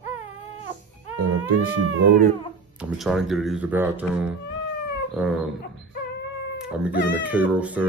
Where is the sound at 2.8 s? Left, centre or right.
Centre.